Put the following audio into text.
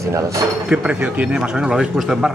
¿Qué precio tiene? Más o menos lo habéis puesto en barra.